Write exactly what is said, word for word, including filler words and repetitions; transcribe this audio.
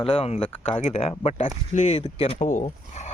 ಒಂದು ಲೆಕ್ಕಕ್ಕಾಗಿದೆ. But actually ಇದಕ್ಕೆ ನಾವು.